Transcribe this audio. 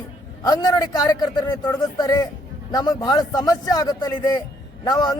ಅಂಗನವಾಡಿ ಕಾರ್ಯಕರ್ತರನ್ನೇ ತೊಡಗಿಸ್ತಾರೆ. ನಮಗೆ ಬಹಳ ಸಮಸ್ಯೆ ಆಗುತ್ತಲಿದೆ. ನಾವು.